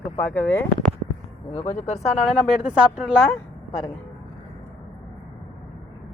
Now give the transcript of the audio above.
பார்க்கவே. இங்கே கொஞ்சம் பெருசானோடனே நம்ம எடுத்து சாப்பிட்றலாம். பாருங்கள்.